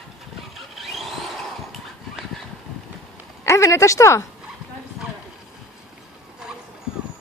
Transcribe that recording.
Эван, это что?